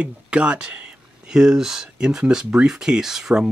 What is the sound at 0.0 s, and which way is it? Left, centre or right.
Speech, right.